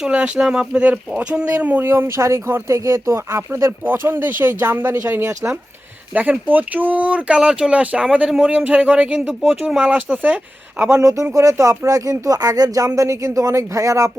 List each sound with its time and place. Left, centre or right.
0.0 s speech: centre
1.8 s speech: right
2.1 s speech: right
3.8 s speech: right
5.3 s speech: right
6.1 s speech: right
10.1 s speech: right
10.8 s speech: right
11.9 s speech: right
12.3 s speech: right